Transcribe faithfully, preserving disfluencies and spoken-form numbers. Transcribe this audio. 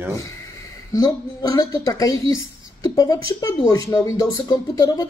No, ale to taka jest typowa przypadłość. No, Windowsy komputerowe.